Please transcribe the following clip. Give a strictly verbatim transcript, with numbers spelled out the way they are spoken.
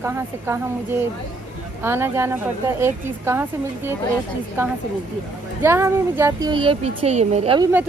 कहाँ से कहाँ मुझे आना जाना पड़ता है। एक चीज़ कहाँ से मिलती है तो एक चीज़ कहाँ से मिलती है। जहाँ भी मैं जाती हूँ ये पीछे ही है मेरे। अभी मैं।